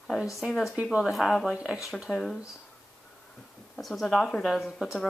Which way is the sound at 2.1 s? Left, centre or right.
Centre.